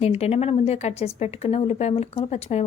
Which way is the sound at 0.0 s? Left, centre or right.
Left.